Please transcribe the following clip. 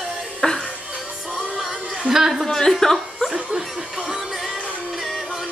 C'est trop mignon.